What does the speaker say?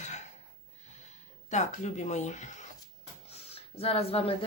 Так, любі мої. Зараз з вами.